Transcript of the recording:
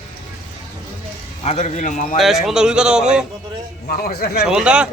আদর কিলো মামা। স্বপনদা, রুই কত বাবু? স্বপনদা?